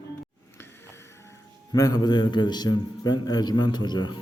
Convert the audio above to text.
Merhaba değerli kardeşlerim, ben Ercüment Hoca.